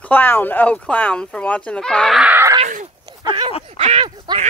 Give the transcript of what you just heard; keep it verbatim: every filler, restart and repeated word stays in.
Clown. Oh, clown. From watching the clown.